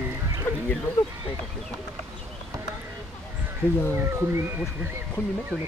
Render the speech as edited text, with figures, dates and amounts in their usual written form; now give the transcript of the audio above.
Il y a un premier, moi je crois que 1er mai, on a.